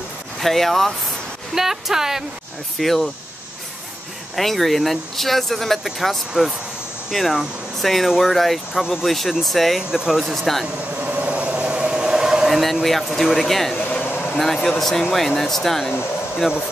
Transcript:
Pay off. Nap time. I feel angry, and then just as I'm at the cusp of, you know, saying a word I probably shouldn't say, the pose is done. And then we have to do it again. And then I feel the same way, and then it's done. And, you know, before